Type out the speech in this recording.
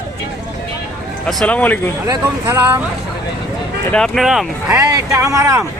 আসসালামু আলাইকুম। ওয়ালাইকুম সালাম। এটা আপনার আম? হ্যাঁ, এটা আমার আম।